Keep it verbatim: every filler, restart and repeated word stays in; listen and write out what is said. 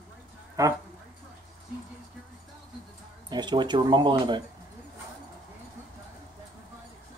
Huh? I asked you what you were mumbling about.